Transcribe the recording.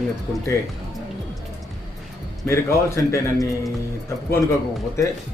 ఎత్తుకుంటే మీరు కావాల్సింటే నన్ను తప్పుకోనుకోకపోతే.